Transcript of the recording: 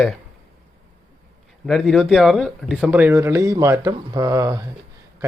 2026 December 7 വരെയുള്ള ഈ മാറ്റം.